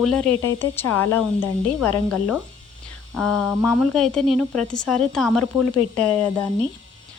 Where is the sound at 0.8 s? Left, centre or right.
Left.